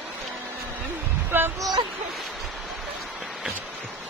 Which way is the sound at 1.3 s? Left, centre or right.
Right.